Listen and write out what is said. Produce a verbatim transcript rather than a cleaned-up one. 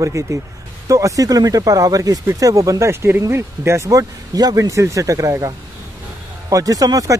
की थी, तो अस्सी kilometre per hour की स्पीड से वो बंदा steering wheel, dashboard या विंडशील्ड से टकराएगा। और जिस समय उसका